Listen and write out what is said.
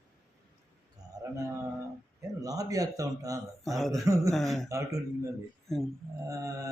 ಕಾರಣ ಏನು ಲಾಬಿ ಆಗ್ತಾ ಉಂಟಾ ಕಾರ್ಟೂನಿಂಗ್ನಲ್ಲಿ.